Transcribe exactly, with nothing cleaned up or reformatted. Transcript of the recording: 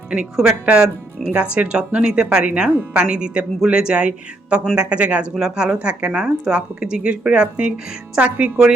মানে খুব একটা গাছের যত্ন নিতে পারি না, পানি দিতে ভুলে যাই, তখন দেখা যায় গাছগুলো ভালো থাকে না। তো আপুকে জিজ্ঞেস করি, আপনি চাকরি করে।